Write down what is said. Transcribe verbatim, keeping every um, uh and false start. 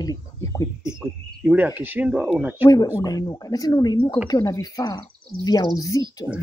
Equipped. Equipped. Yule akishindwa unachukua Wewe usukani. Unainuka, na tena unainuka ukiwa na vifaa vya uzito.